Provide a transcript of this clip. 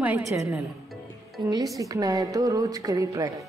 My channel. English सीखना है तो रोज करें प्रैक्टिस।